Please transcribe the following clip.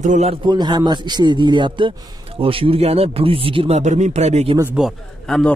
Kontrollar polni hammasi ishlaydi deyilyapti. Xo'sh, yurgani 121 ming probegimiz bor. Hamda.